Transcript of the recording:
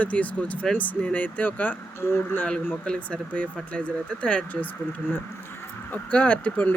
తీసుకోవచ్చు ఫ్రెండ్స్. నేనైతే ఒక 3-4 మొక్కలకి సరిపోయే ఫర్టిలైజర్ అయితే తయారు చేసుకుంటున్నా. ఒక్క అరటిపండు.